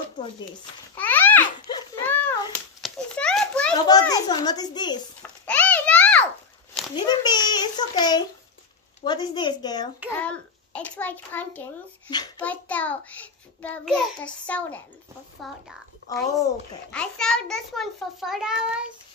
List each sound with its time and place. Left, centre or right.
0.9 s babbling: centre
2.8 s a sound: centre
3.8 s a child's voice: centre
5.2 s a sound: centre
7.1 s a child's voice: centre
10.1 s a child's voice: centre
16.1 s a child's voice: centre